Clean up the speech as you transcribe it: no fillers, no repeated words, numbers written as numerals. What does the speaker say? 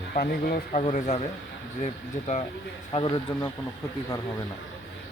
পানিগুলো সাগরে যাবে, যেটা সাগরের জন্য কোনো ক্ষতিকর হবে না।